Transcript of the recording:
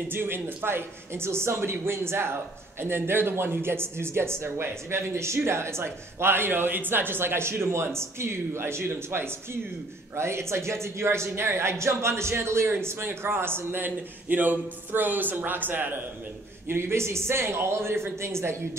Do in the fight until somebody wins out, and then they're the one who gets their way. So if you're having a shootout, it's like, well, you know, it's not just like I shoot him once, pew, I shoot him twice, pew, right? It's like you're actually narrating. I jump on the chandelier and swing across, and then, you know, throw some rocks at him, and you know, you're basically saying all the different things that you